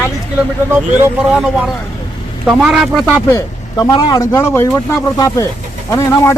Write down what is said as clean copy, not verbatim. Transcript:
40 કિલોમીટરનો ફેરો ફરવાનો વારો આવ્યો છે. તમારા પ્રતાપે, તમારા અણઘડ વહીવટના પ્રતાપે અને એના માટે.